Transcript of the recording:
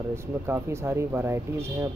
इसमें काफ़ी सारी वैरायटीज़ हैं।